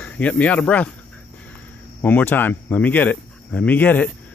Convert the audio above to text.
Get me out of breath. One more time. Let me get it. Let me get it.